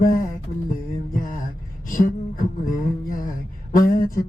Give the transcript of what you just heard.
แรกมันลืมยาก ฉันคงลืมยากแม้จะ